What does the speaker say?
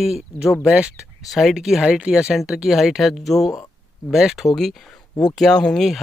जो best side की height या सेंटर की हाइट है जो बेस्ट होगी वो क्या होंगी।